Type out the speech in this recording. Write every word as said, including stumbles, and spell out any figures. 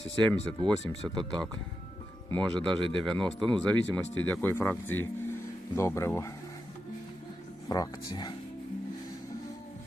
сімдесят, вісімдесят, отак. Може, навіть дев'яносто, ну, в зависимості від якої фракції добриво. Фракція.